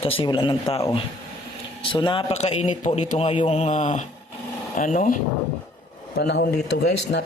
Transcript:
Kasi wala nang tao. So napakainit po dito ngayong panahon dito, guys.